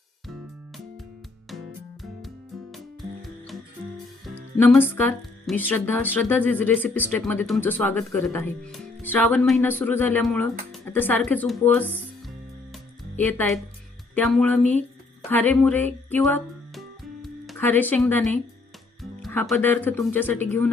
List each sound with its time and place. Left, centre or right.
2.7 s music: centre
4.5 s speech: centre
12.7 s music: centre
14.2 s speech: centre
15.3 s music: centre
19.2 s speech: centre